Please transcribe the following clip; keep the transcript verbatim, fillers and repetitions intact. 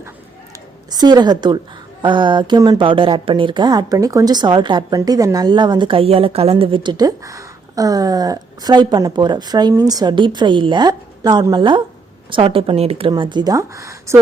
சீரகத்தூள், cumin powder add பண்ணியிருக்கேன். Add பண்ணி கொஞ்சம் சால்ட் ஆட் பண்ணிட்டு இதை நல்லா வந்து கையால் கலந்து விட்டுட்டு ஃப்ரை பண்ண போகிறேன். Fry means deep fry இல்லை, நார்மலாக சாட்டே பண்ணி எடுக்கிற மாதிரி தான். ஸோ.